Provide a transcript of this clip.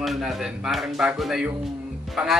Ano natin, parang bago na yung pangalan.